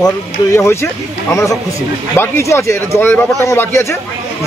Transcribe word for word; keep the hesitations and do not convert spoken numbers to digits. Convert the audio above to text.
ঘর ইয়ে হয়েছে, আমরা সব খুশি। বাকি কিছু আছে, এটা জলের ব্যাপারটা আমার বাকি আছে।